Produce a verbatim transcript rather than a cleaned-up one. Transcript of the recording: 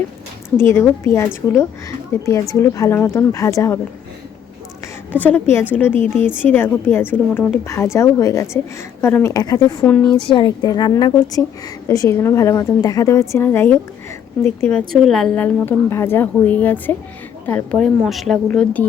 দিয়ে দেবো পেঁয়াজগুলো, যে পেঁয়াজগুলো ভালো মতন ভাজা হবে। তো চলো পেঁয়াজগুলো দিয়ে দিয়েছি। দেখো পেঁয়াজগুলো মোটামুটি ভাজাও হয়ে গেছে, কারণ আমি এক হাতে ফোন নিয়েছি আর এক হাতে রান্না করছি, তো সেই জন্য ভালো মতন দেখাতে পারছি না। যাই হোক, দেখতে পাচ্ছ লাল লাল মতন ভাজা হয়ে গেছে। তারপরে মশলাগুলো দিয়ে।